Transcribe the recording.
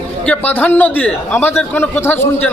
কে প্রাধান্য দিয়ে আমাদের কোনো কথা শুনছে না।